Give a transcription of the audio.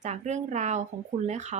จากเรื่องราวของคุณและเขา